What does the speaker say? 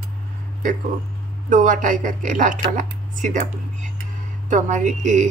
देखो दो बार टाई करके लास्ट वाला सीधा बुन लिया। तो हमारी।